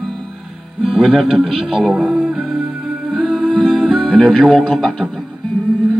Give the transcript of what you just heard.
With emptiness all around. And if you won't come back to me.